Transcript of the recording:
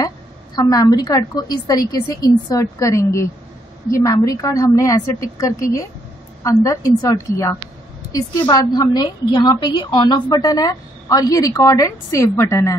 हम memory card को इस तरीके से इंसर्ट करेंगे। ये मेमोरी कार्ड हमने ऐसे टिक करके ये अंदर इंसर्ट किया। इसके बाद हमने यहाँ पे ये on off button है और ये record and save button है।